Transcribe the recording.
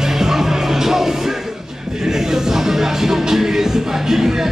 Go figure. Talk about you gon' give me this if I give you that.